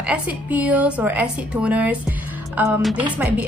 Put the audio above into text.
Acid peels or acid toners, this might be